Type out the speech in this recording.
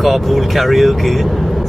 Carpool karaoke.